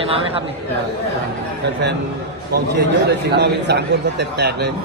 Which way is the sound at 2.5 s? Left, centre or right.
Right.